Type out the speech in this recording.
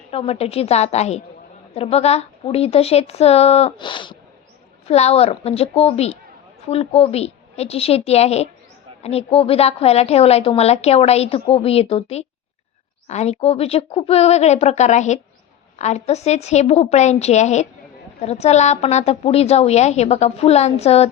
टोमॅटोची जात आहे. तर बघा, पुढे तसेच फ्लावर म्हणजे कोबी, फुलकोबी ह्याची शेती आहे. आणि कोबी दाखवायला ठेवलाय तुम्हाला, केवढा इथं कोबी येत होती. आणि कोबीचे खूप वेगवेगळे प्रकार आहेत आणि तसेच हे भोपळ्यांचे आहेत. तर चला, आपण आता पुढे जाऊया. हे बघा, फुलांचं.